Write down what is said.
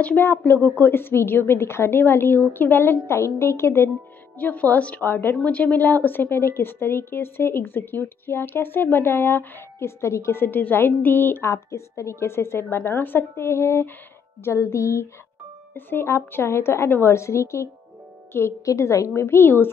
आज मैं आप लोगों को इस वीडियो में दिखाने वाली हूँ कि वैलेंटाइन डे के दिन जो फर्स्ट ऑर्डर मुझे मिला उसे मैंने किस तरीके से एग्जीक्यूट किया, कैसे बनाया, किस तरीके से डिज़ाइन दी, आप किस तरीके से इसे बना सकते हैं जल्दी। इसे आप चाहें तो एनिवर्सरी के केक के डिज़ाइन में भी यूज़।